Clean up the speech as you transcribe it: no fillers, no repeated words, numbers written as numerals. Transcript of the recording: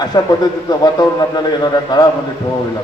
अशा पद्धतीचं वातावरण आपल्याला येणाऱ्या काळामध्ये ठेवावे लागतं.